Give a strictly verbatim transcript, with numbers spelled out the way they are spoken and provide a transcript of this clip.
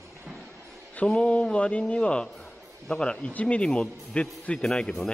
その割には、だからいちミリもでついてないけどね。